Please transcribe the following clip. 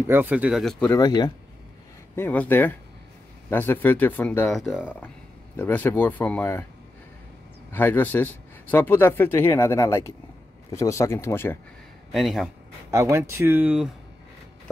Air filter, I just put it right here. Yeah, it was there. That's the filter from the reservoir from our Hydroassist. So I put that filter here and I did not like it because it was sucking too much air. Anyhow, I went to